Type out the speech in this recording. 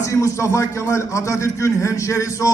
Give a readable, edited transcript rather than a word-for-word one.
Mustafa Kemal Atatürk'ün hemşerisi.